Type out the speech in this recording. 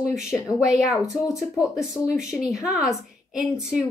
a way out, or to put the solution he has into